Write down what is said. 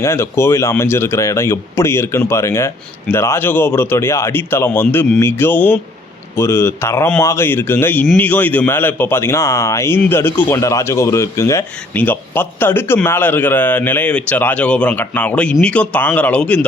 இந்த கோவில் அமைஞ்சிருக்கிற இடம் எப்படி இருக்குன்னு பாருங்கள். இந்த ராஜகோபுரத்துடைய அடித்தளம் வந்து மிகவும் ஒரு தரமாக இருக்குங்க. இன்றைக்கும் இது மேலே இப்போ பார்த்தீங்கன்னா 5 அடுக்கு கொண்ட ராஜகோபுரம் இருக்குங்க. நீங்கள் 10 அடுக்கு மேலே இருக்கிற நிலையை வச்ச ராஜகோபுரம் கட்டினா கூட இன்றைக்கும் தாங்குற அளவுக்கு இந்த